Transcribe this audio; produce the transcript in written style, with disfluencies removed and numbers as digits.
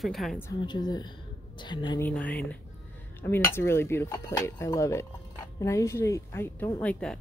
Different kinds. How much is it? $10.99. I mean, it's a really beautiful plate. I love it. And I don't like that.